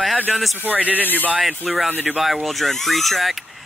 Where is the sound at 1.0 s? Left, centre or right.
Left.